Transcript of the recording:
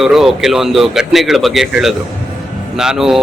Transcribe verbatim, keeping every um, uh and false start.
ಅವರು ಕೆಲವೊಂದು ಘಟನೆಗಳ ಬಗ್ಗೆ ಹೇಳಿದ್ರು. ನಾನು.